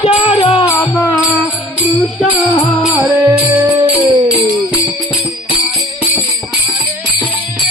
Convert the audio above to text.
Rama Krishna Hare.